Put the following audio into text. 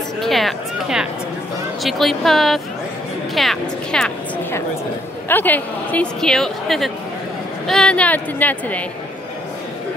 Cat, cat. Jigglypuff, cat, cat, cat. Okay, he's cute. Not today.